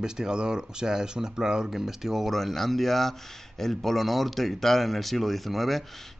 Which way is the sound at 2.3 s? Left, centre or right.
Centre.